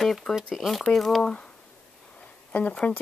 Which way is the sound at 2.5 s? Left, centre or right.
Centre.